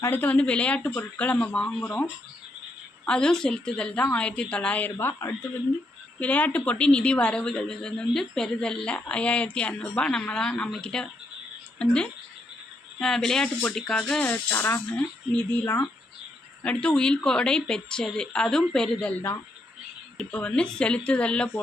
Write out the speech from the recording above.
அடுத்து வந்து விளையாட்டு பொருட்கள் நம்ம வாங்குகிறோம், அதுவும் செலுத்துதல் தான், 1900 ரூபாய். அடுத்து வந்து விளையாட்டு போட்டி நிதி வரவுகள், இது வந்து பெறுதலில் 5200 ரூபாய் நம்ம தான் நம்மக்கிட்ட வந்து விளையாட்டு போட்டிக்காக தராங்க நிதிலாம். அடுத்து உயில்கொடை பெற்றது, அதுவும் பெறுதல் தான். இப்போ வந்து செலுத்துதலில்.